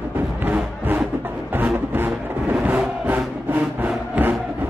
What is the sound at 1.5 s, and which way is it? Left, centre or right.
Music, right.